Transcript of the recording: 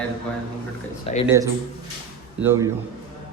Complete કરી સાઈડે છું, જોઈ લો.